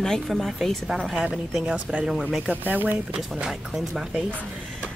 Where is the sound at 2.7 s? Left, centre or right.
Right.